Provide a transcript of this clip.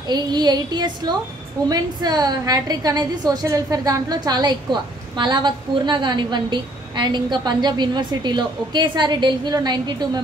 ఈ 8 ఇయర్స్లో women's hat trick అనేది సోషల్ వెల్ఫేర్ దాంట్లో చాలా ఎక్కువ. మాలావత్ పూర్ణ కానివ్వండి, అండ్ ఇంకా పంజాబ్ యూనివర్సిటీలో ఒకేసారి ఢిల్లీలో 92.